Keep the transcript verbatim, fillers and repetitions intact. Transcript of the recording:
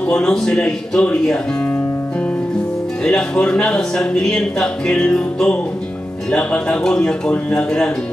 Conoce la historia de las jornadas sangrientas que enlutó la Patagonia con la gran.